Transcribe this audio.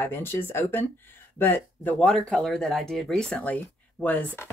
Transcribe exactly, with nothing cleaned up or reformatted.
Inches open, but the watercolor that I did recently was